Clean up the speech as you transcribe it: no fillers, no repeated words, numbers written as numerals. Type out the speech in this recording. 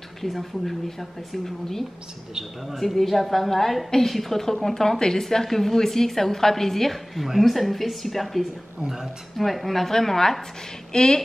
Toutes les infos que je voulais faire passer aujourd'hui. C'est déjà pas mal. C'est déjà pas mal et je suis trop trop contente et j'espère que vous aussi, que ça vous fera plaisir. Ouais. Nous, ça nous fait super plaisir. On a hâte. Ouais, on a vraiment hâte. Et